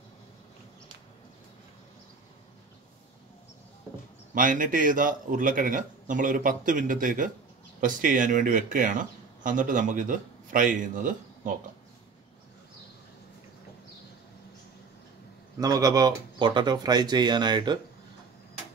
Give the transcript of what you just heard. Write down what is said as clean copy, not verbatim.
Marinate ചെയ്ത ഉരുളക്കിഴങ്ങ് നമ്മളൊരു 10 മിനിറ്റത്തേക്ക് റെസ്റ്റ് ചെയ്യാൻ വേണ്ടി വെക്കുകയാണ്. എന്നിട്ട് നമുക്കിത് ഫ്രൈ ചെയ്യുന്നത് നോക്കാം. നമുക്കപ്പോൾ പൊട്ടറ്റോ ഫ്രൈ ചെയ്യാനായിട്ട്